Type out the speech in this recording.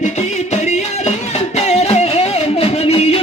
పెరియారు అంటేరో మహనీయులు.